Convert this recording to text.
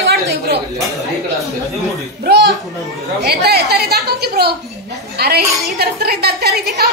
वाटतोय bro. Bro, तरी दाखव की ब्रो. अरे, इधर तरी तरी दिखाव.